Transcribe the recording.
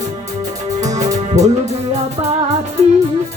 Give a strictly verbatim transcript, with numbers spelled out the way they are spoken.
হলুদিয়া পাখি।